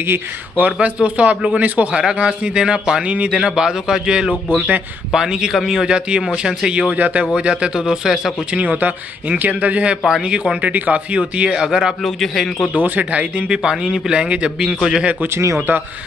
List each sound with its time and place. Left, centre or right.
0.6 s speech: right
2.0 s speech: centre
3.3 s a man's voice: centre
5.9 s speech: centre
7.0 s speech: right; by 8.4 s centre
8.5 s speech: right
10.0 s speech: centre
10.6 s speech: right; by 11.9 s centre
12.0 s a man's voice: centre
12.7 s speech: right
13.6 s speech: centre
14.1 s speech: centre
15.2 s speech: right